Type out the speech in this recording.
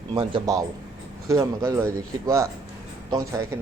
มันจะเบา เครื่องมันก็เลยจะคิดว่า ต้องใช้แค่